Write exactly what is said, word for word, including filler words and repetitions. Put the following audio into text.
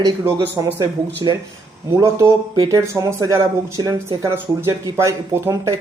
রোগের সমস্যায় ভুগছিলেন, মূলত পেটের সমস্যা যারা ভুগছিলেন, সেখানে সূর্যের কৃপায় প্রথমটা।